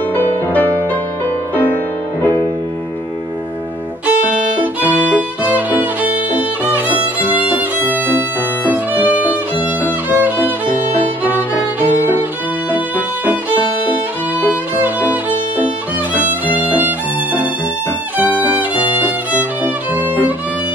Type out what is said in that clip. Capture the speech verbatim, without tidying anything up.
(no speech)